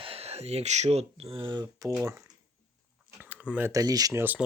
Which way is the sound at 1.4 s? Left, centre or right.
Right.